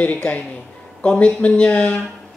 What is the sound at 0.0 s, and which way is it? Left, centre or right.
Speech, left.